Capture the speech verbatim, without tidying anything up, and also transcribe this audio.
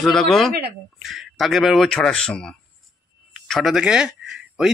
দেখো, কালকে বেরোবো ছটার সময়, ছটা থেকে। ওই।